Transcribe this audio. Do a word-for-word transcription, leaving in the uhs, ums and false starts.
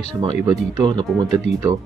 Sa mga iba dito na pumunta dito.